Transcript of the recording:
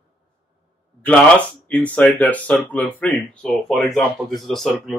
glass inside that circular frame. So for example, this is a circular